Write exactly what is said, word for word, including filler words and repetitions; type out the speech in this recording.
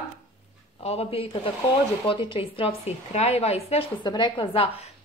Ova biljka takođe potiče iz tropskih krajeva i sve što sam rekla za